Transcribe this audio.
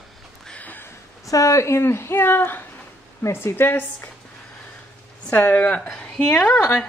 So in here, messy desk. So here I